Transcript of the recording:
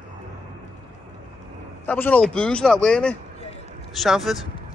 That was an old boozer, that, weren't it? Sandford.